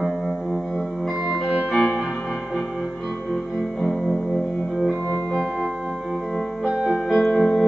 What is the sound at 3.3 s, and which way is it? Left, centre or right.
Music, centre.